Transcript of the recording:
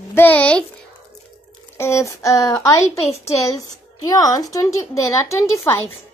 Big if oil pastels crayons 20, there are 25.